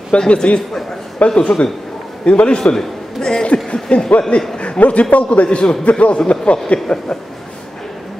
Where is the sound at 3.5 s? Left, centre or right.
Left.